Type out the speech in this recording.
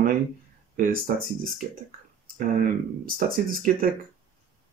Stacji dyskietek. Stacje dyskietek.